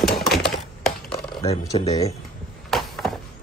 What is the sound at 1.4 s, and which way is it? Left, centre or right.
Speech, left.